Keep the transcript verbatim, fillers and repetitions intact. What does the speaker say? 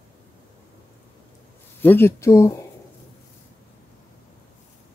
여기 또.